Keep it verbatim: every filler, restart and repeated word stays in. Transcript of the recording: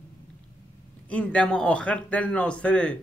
این دم آخر دل ناصر.